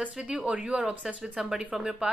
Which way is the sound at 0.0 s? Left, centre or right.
Right.